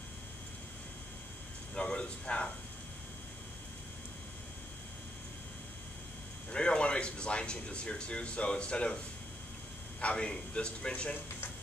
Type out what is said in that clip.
And I'll go to this path. And maybe I want to make some design changes here too. So instead of having this dimension,